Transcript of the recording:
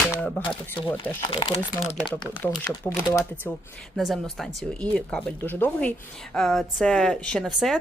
багато всього теж корисного для того, щоб побудувати цю наземну станцію. І кабель дуже довгий. Це ще не все.